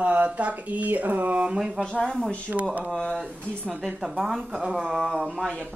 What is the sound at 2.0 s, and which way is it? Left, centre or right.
Speech, centre.